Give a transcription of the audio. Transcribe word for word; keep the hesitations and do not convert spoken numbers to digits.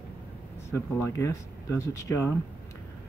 Simple, I guess. Does its job.